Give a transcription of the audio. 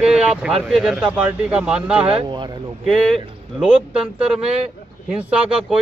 या भारतीय जनता पार्टी का मानना है कि लोकतंत्र में हिंसा का कोई।